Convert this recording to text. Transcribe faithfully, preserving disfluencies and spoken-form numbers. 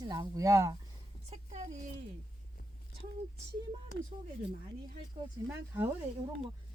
나오고요. 색깔이 청치마를 소개를 많이 할 거지만 가을에 이런 거.